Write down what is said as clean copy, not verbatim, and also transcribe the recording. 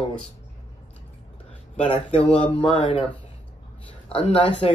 But I still love mine. I'm not saying.